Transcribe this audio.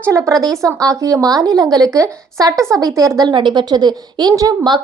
பிரதேசம் ஆகிய மாநிலங்களுக்கு சட்டசபை தேர்தல் நடைபெற்றது. இன்று.